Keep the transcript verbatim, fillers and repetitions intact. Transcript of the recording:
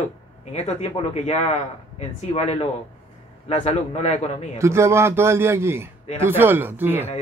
En estos tiempos lo que ya en sí vale lo, la salud, no la economía. ¿Tú trabajas todo el día aquí? ¿Tú solo? ¿Tú solo? Sí, En la